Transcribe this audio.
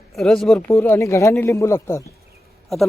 रस भरपूर आणि घडाने लिंबू लागतात. आता.